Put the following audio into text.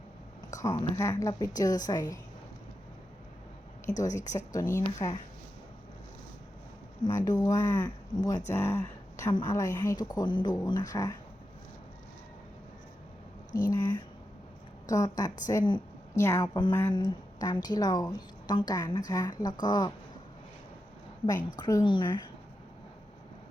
ของนะคะ เราไปเจอใส่ ไอตัวซิกแซกตัวนี้นะคะ มาดูว่าบัวจะทำอะไรให้ทุกคนดูนะคะ นี่นะ ก็ตัดเส้นยาวประมาณตามที่เราต้องการนะคะ แล้วก็ แบ่งครึ่งนะ